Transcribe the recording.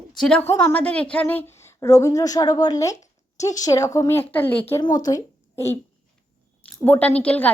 যেরকম আমাদের এখানে রবীন্দ্র সরোবর লেক, ঠিক সেরকমই একটা লেকের মতোই এই বোটানিক্যাল।